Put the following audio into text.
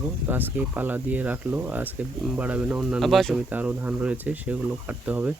তো আজকে পালা দিয়ে রাখলো, আজকে বাড়াবে না, অন্যান্য জমিতে আরও ধান রয়েছে সেগুলো কাটতে হবে।